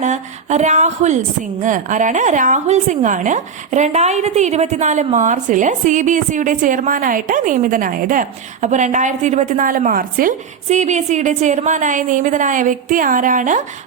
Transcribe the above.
രാഹുൽ സിംഗ്. ആരാണ്? രാഹുൽ സിംഗ് ആണ് 2024 മാർച്ചിൽ CBSEയുടെ ചെയർമാനായിട്ട് നിയമിതനായത്. അപ്പോൾ 2024 മാർച്ചിൽ CBSEയുടെ ചെയർമാനായി നിയമിതനായ വ്യക്തി ആരാണ്?